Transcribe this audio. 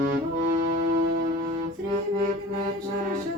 Shri Vighneshwar.